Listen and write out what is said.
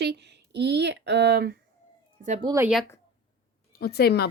І забула, як оцей, мабуть.